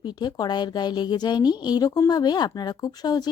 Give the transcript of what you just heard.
পিঠে কড়াইয়ের গায়ে লেগে যায়নি। এইরকমভাবে আপনারা খুব সহজেই।